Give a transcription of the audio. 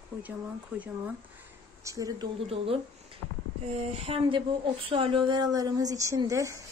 Kocaman kocaman. İçleri dolu dolu. Hem de bu otsu aloe veralarımız için de.